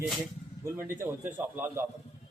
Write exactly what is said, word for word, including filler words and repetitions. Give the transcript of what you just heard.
एक गुलमंडीच्या होलसेल शॉपला आलो आपण.